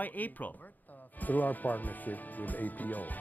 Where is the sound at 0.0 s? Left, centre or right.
Left.